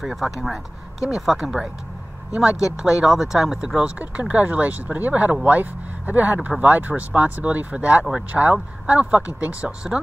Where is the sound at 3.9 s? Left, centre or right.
Right.